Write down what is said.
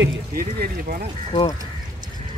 टेढ़ी टेढ़ी पाना। ஓ.